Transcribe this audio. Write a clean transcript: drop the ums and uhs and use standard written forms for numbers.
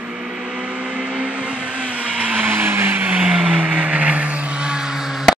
(no speech)